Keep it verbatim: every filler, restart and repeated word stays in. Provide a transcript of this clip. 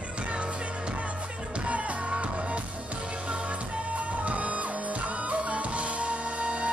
Round, spinning round, spinning round, looking for myself.